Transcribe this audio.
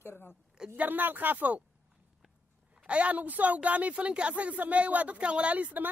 Jarnaal Khaafow ayaa nagu soo hogaamiyey. Filinkii asaga sameeyey waa dadkan walaalihiis dhammaan.